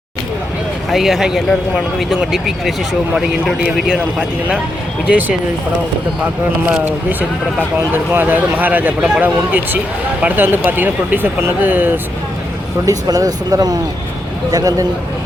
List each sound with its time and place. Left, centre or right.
0.9 s speech: centre
3.8 s speech: centre
6.8 s speech: right
12.8 s speech: right